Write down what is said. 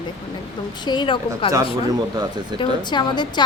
দেখুন, একদম সেই রকম এটা 4 ভরির মধ্যে আছে সেটা। এটা হচ্ছে আমাদের।